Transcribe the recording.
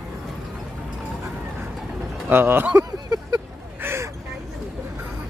Oo.